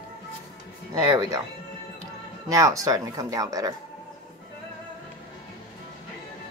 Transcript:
There we go. Now it's starting to come down better.